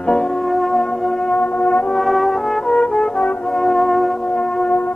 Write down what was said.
(no speech)